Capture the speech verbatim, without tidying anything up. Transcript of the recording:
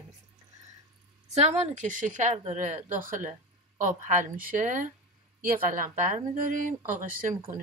زمانی که شکر داره داخل آب حل می‌شه، یه قلم برمی‌داریم، آغشته می‌کنیم.